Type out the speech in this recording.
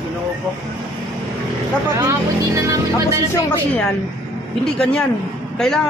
Ginoo ko. Dapat Kaya nga po, di na namin madala ang posisyon kasi yan, hindi ganyan. Kailangan.